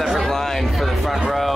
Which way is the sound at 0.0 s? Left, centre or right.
Centre.